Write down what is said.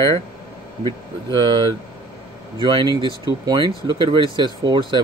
Joining these 2 points. Look at where it says 4, 7.